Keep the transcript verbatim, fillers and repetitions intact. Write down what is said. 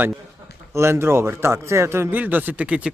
Land Rover. Так, цей автомобіль досить таки цікавий.